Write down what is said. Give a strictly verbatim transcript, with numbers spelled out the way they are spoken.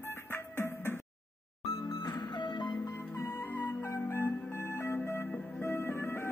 (no speech)